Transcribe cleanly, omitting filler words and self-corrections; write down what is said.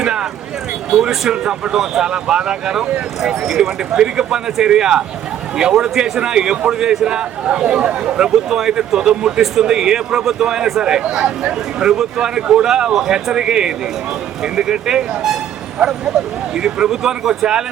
టూరిస్టులను చంపడం చాలా బాధాకరం. ఇటువంటి పిరికి పన్న చర్య ఎవడు చేసినా ఎప్పుడు చేసినా ప్రభుత్వం అయితే తుదముట్టిస్తుంది. ఏ ప్రభుత్వం అయినా సరే ప్రభుత్వానికి కూడా ఒక హెచ్చరికే ఇది. ఎందుకంటే ఇది ప్రభుత్వానికి ఒక ఛాలెంజ్.